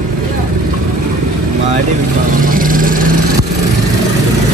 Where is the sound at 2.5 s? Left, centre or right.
Right.